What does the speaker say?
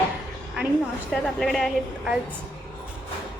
आणि नाश्त्यात आपल्याकडे आहेत आज.